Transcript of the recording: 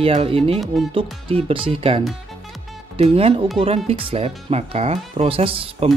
Ini untuk dibersihkan. Dengan ukuran big slab, maka proses